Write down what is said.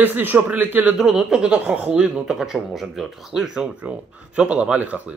Если еще прилетели дроны, ну так это хохлы, ну так а что мы можем делать? Хохлы, все, все, все поломали хохлы.